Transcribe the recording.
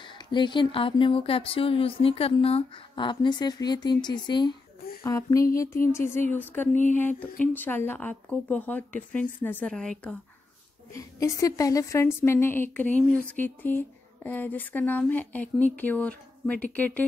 लेकिन आपने वो कैप्सूल यूज़ नहीं करना, आपने सिर्फ ये तीन चीज़ें यूज़ करनी है तो इंशाल्लाह आपको बहुत डिफरेंस नज़र आएगा। इससे पहले फ्रेंड्स मैंने एक क्रीम यूज़ की थी जिसका नाम है acne cure medicated.